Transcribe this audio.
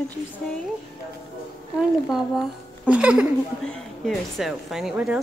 Did you say? I'm the Baba. You're so funny. What else?